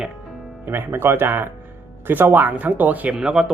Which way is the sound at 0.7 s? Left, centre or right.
Right.